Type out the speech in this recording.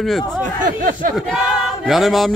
Nic. Já nemám.